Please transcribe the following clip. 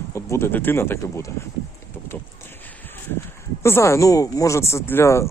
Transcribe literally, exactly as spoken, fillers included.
От буде дитина, так і буде. Тобто, не знаю, ну, може, це для.